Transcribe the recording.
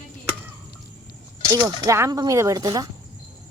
ఇగో ramp మీద పెడుతుందా?